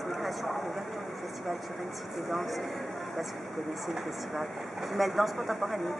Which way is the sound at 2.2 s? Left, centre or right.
Centre.